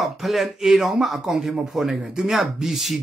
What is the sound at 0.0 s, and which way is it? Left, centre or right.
Speech, centre.